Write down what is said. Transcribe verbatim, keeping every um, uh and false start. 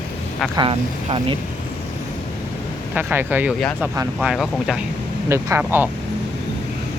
อาคารพาณิชย์ ถ้าใครเคยอยู่ย่านสะพานควายก็คงจะนึกภาพออก